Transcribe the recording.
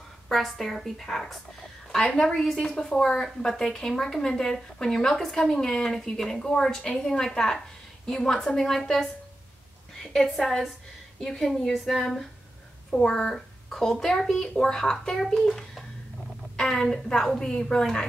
Breast therapy packs. I've never used these before, but they came recommended. When your milk is coming in, if you get engorged, anything like that, you want something like this. It says you can use them for cold therapy or hot therapy, and that will be really nice.